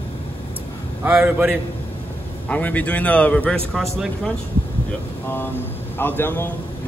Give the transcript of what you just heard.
All right, everybody. I'm gonna be doing the reverse cross leg crunch. Yep. I'll demo.